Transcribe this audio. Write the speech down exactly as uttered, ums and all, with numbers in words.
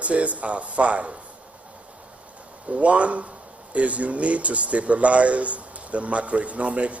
Are five. One is you need to stabilize the macroeconomic.